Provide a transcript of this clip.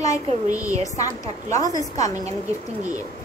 Like a real Santa Claus is coming and gifting you.